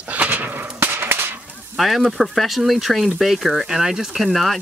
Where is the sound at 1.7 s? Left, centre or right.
Centre.